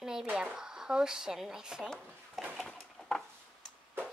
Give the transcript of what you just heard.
Maybe a potion, I think.